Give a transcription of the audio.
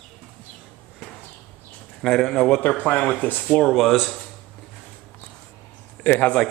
And I don't know what their plan with this floor was. It has like